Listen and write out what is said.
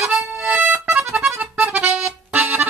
(no speech)